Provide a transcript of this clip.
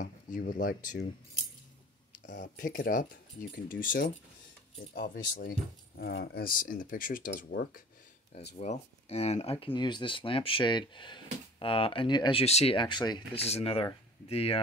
You would like to pick it up, you can do so. It obviously, as in the pictures, does work as well. And I can use this lampshade. And as you see, actually, this is another, the